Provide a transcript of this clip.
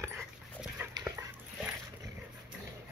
(no speech)